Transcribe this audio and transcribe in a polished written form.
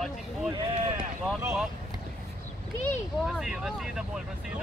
Watching ball. Walk, walk. Receive, receive the ball, receive.